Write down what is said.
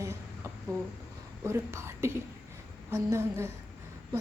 அப்போது ஒரு பாட்டி வந்தாங்க.